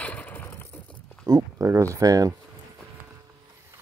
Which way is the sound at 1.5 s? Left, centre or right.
Right.